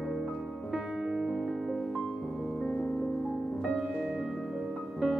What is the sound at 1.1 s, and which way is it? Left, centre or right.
Music, centre.